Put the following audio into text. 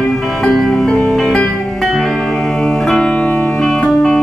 (no speech)